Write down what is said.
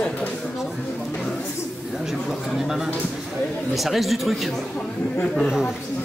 Là, je vais pouvoir tourner ma main. Mais ça reste du truc.